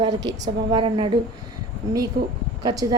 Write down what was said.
వారికి సోమవారం నాడు మీకు ఖచ్చితంగా.